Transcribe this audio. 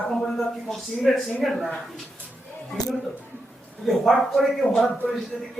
এখন পর্যন্ত কি কোন সিঙ্গেল সিঙ্গেল না সিঙ্গেল তো? যদি হঠাৎ করে কেউ হঠাৎ করে যদি।